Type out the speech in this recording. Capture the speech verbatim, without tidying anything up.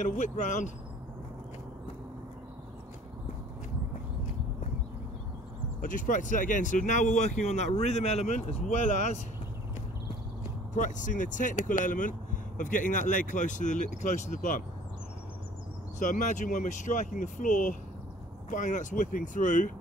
Gonna whip round. I just practice that again. So now we're working on that rhythm element as well as practicing the technical element of getting that leg close to the close to the bum. So imagine when we're striking the floor, bang, that's whipping through.